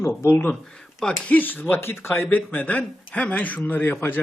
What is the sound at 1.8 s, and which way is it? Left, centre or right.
Speech, left.